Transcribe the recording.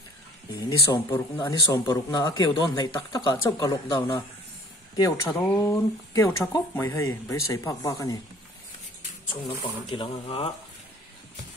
Ih ni 16 na a keu dawn hnaih tak takah chauh ka lockdown a, keu tha dawn keu tha khawp mai hei beisei phak bak a ni. Chhung lampang an ti lang anga.